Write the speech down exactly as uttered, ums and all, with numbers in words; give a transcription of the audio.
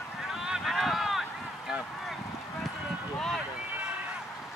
Hi.